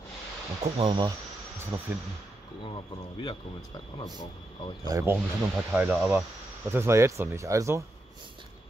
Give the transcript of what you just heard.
Dann gucken wir mal, was wir noch finden. Gucken wir mal, ob wir nochmal wiederkommen, wenn es auch noch brauchen. Aber ich Ja, wir brauchen bestimmt noch ein paar Teile, aber das wissen wir jetzt noch nicht. Also.